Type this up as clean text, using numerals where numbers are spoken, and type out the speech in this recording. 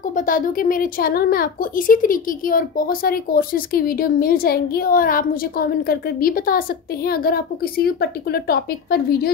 आपको बता दूं कि मेरे चैनल में आपको इसी तरीके की और बहुत सारे कोर्सेज़ की वीडियो मिल जाएंगी और आप मुझे कमेंट कर कर भी बता सकते हैं अगर आपको किसी भी पर्टिकुलर टॉपिक पर वीडियो।